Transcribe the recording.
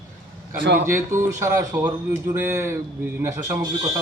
কারণ যেহেতু সারা শহর জুড়ে নেশা সামগ্রীর কথা।